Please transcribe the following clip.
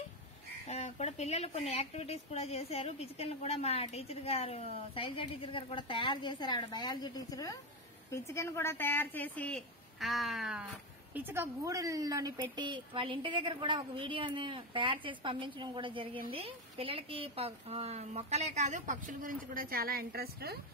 కూడా పిల్లలు కొన్ని యాక్టివిటీస్ కూడా చేశారు. పిచ్చుకలను కూడా మా టీచర్ గారు శైలజ టీచర్ గారు కూడా తయారు చేశారు. ఆవిడ బయాలజీ టీచరు. పిచ్చుకను కూడా తయారు చేసి ఆ పిచ్చుక గూడులోని పెట్టి వాళ్ళ ఇంటి దగ్గర కూడా ఒక వీడియోని తయారు చేసి పంపించడం కూడా జరిగింది. పిల్లలకి మొక్కలే కాదు పక్షుల గురించి కూడా చాలా ఇంట్రెస్ట్.